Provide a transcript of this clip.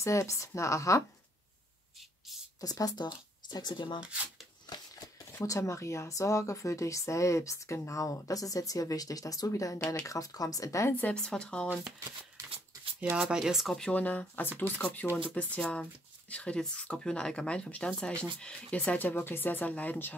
Selbst. Na aha. Das passt doch. Ich zeig sie dir mal. Mutter Maria, sorge für dich selbst. Genau. Das ist jetzt hier wichtig, dass du wieder in deine Kraft kommst, in dein Selbstvertrauen. Ja, bei ihr Skorpione, also du Skorpion, du bist ja, ich rede jetzt Skorpione allgemein vom Sternzeichen, ihr seid ja wirklich sehr, sehr leidenschaftlich.